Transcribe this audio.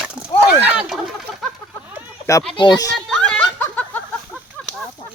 Tapos.